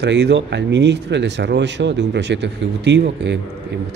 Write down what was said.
Traído al ministro el desarrollo de un proyecto ejecutivo que hemos